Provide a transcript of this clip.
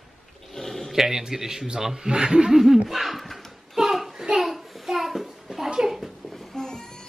Canyon's getting his shoes on.